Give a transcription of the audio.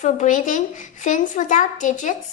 For breathing, fins without digits.